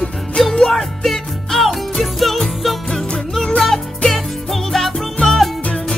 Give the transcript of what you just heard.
You're worth it. Oh, you're so, so, 'cause when the rug gets pulled out from underneath.